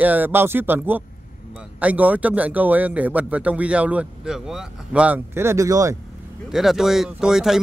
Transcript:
Bao ship toàn quốc. Vâng. Anh có chấp nhận câu ấy để bật vào trong video luôn? Được không ạ? Vâng, thế là được rồi. Thế là tôi thay.